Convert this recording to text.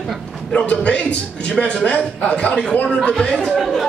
You know, debate. Could you imagine that? A county coroner debate?